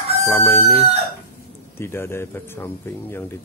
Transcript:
Selama ini tidak ada efek samping yang.